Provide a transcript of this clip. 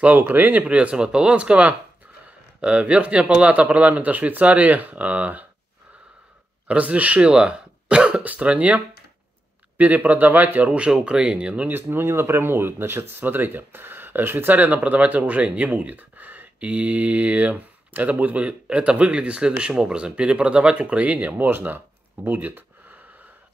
Слава Украине! Привет всем от Полонского. Верхняя палата парламента Швейцарии разрешила стране перепродавать оружие Украине. Ну не напрямую. Значит, смотрите, Швейцария нам продавать оружие не будет. И это выглядит следующим образом. Перепродавать Украине можно будет.